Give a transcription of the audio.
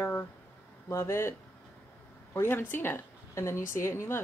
Love it, or you haven't seen it, and then you see it and you love